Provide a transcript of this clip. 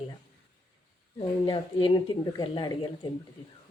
ಇನ್ನು ಏನು ತಿನ್ನಬೇಕು ಎಲ್ಲ ಅಡುಗೆ ಎಲ್ಲ ತಿಂದ್ಬಿಟ್ಟಿದ್ದೀವಿ.